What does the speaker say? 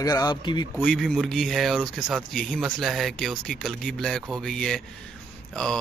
अगर आपकी भी कोई भी मुर्गी है और उसके साथ यही मसला है कि उसकी कलगी ब्लैक हो गई है।